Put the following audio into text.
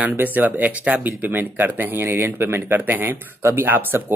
से जब आप extra bill payment करते हैं यानी रेंट पेमेंट करते हैं तो अभी आप सबको।